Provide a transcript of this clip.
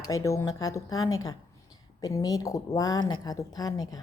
ไปดงนะคะ ทุกท่านเนี่ยค่ะ เป็นมีดขุดว่านนะคะ ทุกท่านเนี่ยค่ะ